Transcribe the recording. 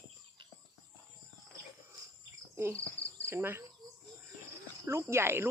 นี่เห็นไหม ลูกใหญ่